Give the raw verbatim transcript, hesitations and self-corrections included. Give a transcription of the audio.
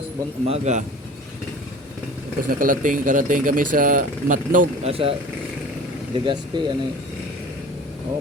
Umaga. Tapos nakalating karating kami sa Matnog, ah, sa Legazpi, ano. Oh.